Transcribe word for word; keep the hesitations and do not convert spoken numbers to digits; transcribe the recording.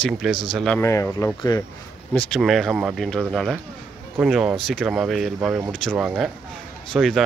Places எல்லாமே ஓரளவுக்கு mist மேகம் அப்படின்றதுனால கொஞ்சம் சீக்கிரமாகவே இயல்பாகவே முடிச்சிருவாங்க. ஸோ இதான்.